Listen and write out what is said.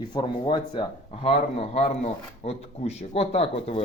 І формуватися гарно, гарно от кущик. Отак от ви.